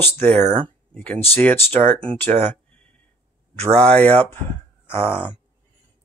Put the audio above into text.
There, you can see it starting to dry up.